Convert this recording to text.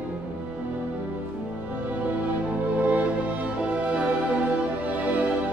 (no speech)